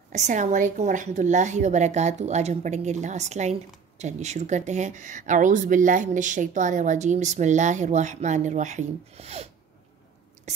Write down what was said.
अस्सलाम वालेकुम वरहमतुल्लाहि वबरकातुहू। आज हम पढ़ेंगे लास्ट लाइन। चलिए शुरू करते हैं। अऊज़ु बिल्लाहि मिनश शैतानिर रजीम, बिस्मिल्लाहिर रहमानिर रहीम।